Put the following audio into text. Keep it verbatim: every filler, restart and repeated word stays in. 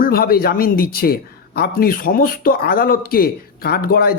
ভুলভাবে জামিন দিচ্ছে। আপনি সমস্ত আদালতকে কাঠগড়ায়।